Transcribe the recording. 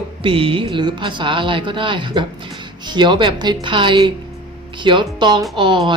ปีหรือภาษาอะไรก็ได้นะครับ เขียวแบบไทยๆ เขียวตองอ่อน